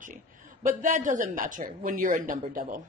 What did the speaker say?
But that doesn't matter when you're a number devil.